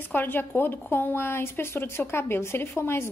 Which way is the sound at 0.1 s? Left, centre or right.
Left.